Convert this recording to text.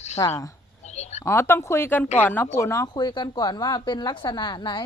ค่ะ อ๋อ ต้องคุยกันก่อนเนาะปู่เนาะคุยกันก่อนว่าเป็นลักษณะไหน